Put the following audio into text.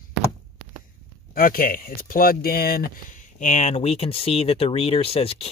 Okay, it's plugged in, and we can see that the reader says